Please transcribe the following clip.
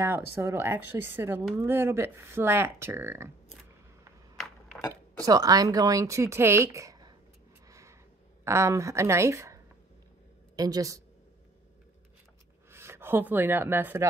Out so it'll actually sit a little bit flatter. So I'm going to take a knife and just hopefully not mess it up.